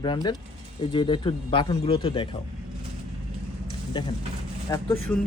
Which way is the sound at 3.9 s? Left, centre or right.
Centre.